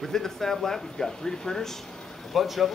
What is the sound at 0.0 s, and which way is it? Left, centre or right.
Speech, centre.